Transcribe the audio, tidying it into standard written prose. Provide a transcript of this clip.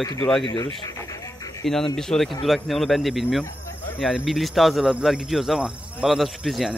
Sonraki durağa gidiyoruz. İnanın bir sonraki durak ne onu ben de bilmiyorum. Yani bir liste hazırladılar, gidiyoruz ama bana da sürpriz yani.